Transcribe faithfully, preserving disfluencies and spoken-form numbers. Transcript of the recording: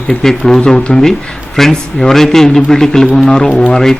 అయితే క్లోజ్ అవుతుంది. ఫ్రెండ్స్, ఎవరైతే ఎలిజిబిలిటీ కలిగి ఉన్నారో వారైతే.